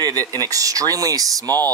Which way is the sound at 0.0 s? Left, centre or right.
Right.